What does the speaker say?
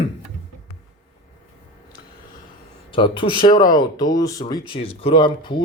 자, to share out those riches, 그러한 부.